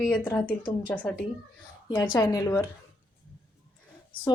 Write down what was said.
येत राहतील तुमच्यासाठी या चॅनेलवर. सो.